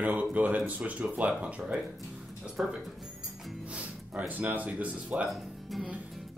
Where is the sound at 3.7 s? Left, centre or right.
Right.